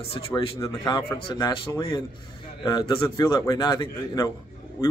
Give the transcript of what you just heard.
Situations in the conference and nationally, and it doesn't feel that way now. I think, you know, we